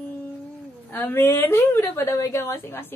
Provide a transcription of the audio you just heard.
Amin. Udah pada megang masing-masing.